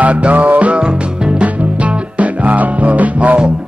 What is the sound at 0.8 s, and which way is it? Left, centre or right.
Music, right.